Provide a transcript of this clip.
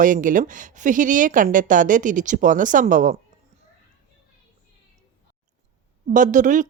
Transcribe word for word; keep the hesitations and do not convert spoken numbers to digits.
പോയെങ്കിലും ഫിഹ്രിയെ കണ്ടെത്താതെ തിരിച്ചു പോന്ന സംഭവം. ബദ്റുൽ.